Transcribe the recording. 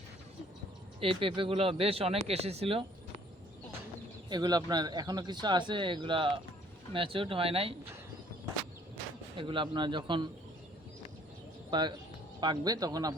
এই পেঁপেগুলো বেশ অনেক এসেছিল, এগুলো আপনার এখনও কিছু আছে, এগুলা ম্যাচিউরড হয় নাই। এগুলো আপনার যখন পাকবে তখন।